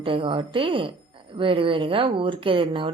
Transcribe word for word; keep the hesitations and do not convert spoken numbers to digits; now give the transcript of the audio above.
ఉంటాయి కాబట్టి వేడివేడిగా ఊరికే తిన్నా.